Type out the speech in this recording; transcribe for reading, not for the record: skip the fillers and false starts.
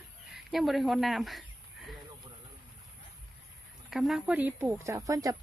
ยังบ่ได้รดน้ำ กำลังพอดีปลูกจ้ะ เฟิร์นจะ